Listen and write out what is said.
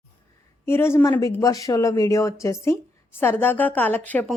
ఈరోజు మన big boss షోలో వీడియో వచ్చేసి సరదాగా కాలక్షేపం.